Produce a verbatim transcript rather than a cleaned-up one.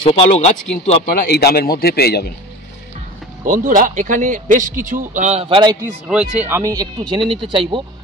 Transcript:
ঝোপালো গাছ কিন্তু আপনারা এই দামের মধ্যে পেয়ে যাবেন। বন্ধুরা, এখানে বেশ কিছু ভ্যারাইটিস রয়েছে, আমি একটু জেনে নিতে চাইবো।